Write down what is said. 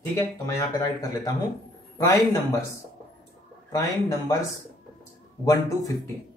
ठीक है, तो मैं यहां पे राइट कर लेता हूं prime numbers 1 to 50।